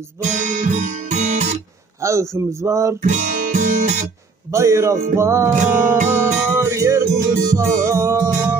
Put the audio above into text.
Bar, halqımız bar, bayraq bar, yerbimiz bar.